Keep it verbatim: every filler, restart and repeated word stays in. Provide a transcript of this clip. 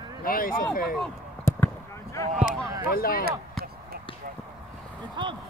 Nice, okay. Well done.